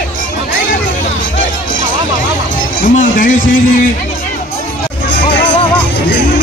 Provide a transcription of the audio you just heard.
அம்மா, தயவு செய்து.